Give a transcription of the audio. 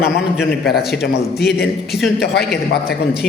নামানোর জন্য প্যারাসিটামল দিয়ে দেন। কিছু তো হয় গেছে, বাচ্চা এখন।